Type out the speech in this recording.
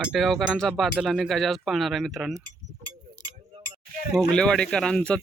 आटेगावकरांचा बादल आणि गजाज पाळणार आहे मित्रांनो. भोगलेवाडीकरांचा.